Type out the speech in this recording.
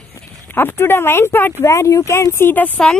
Up to the main part where you can see the sun.